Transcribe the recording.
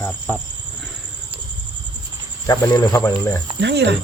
ครับ ปั๊บ จับอันนี้หนึ่ง พับอันหนึ่งเนี่ย ยังอีกล่ะ